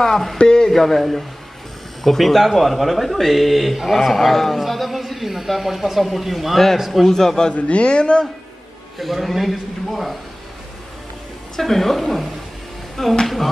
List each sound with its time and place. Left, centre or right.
0.0 s a woman's voice: centre
0.4 s a sound: centre
0.7 s a woman's voice: centre
7.5 s speech: left
8.9 s speech: centre
11.5 s a woman's voice: centre